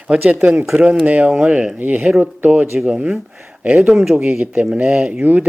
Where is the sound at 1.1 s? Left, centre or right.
Right.